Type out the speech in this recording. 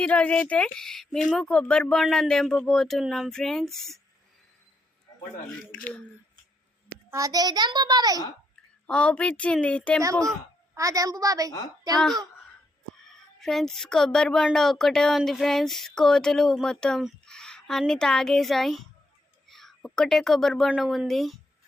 ఈరోజైతే మేము కొబ్బరి బొండం తెంపబోతున్నాం ఫ్రెండ్స్. అదే తెంపు బాబాయ్. అవుపించింది తెంపు. ఆ తెంపు బాబాయ్, తెంపు. ఫ్రెండ్స్, కొబ్బరి బొండ ఒక్కటే ఉంది ఫ్రెండ్స్. కోతులు మొత్తం అన్ని తాగేశాయి. ఒక్కటే కొబ్బరి బొండం ఉంది.